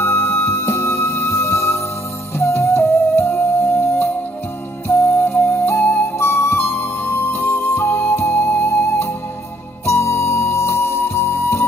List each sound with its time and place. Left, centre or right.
0.0 s music: left
5.3 s music: left
5.7 s music: left
7.3 s music: left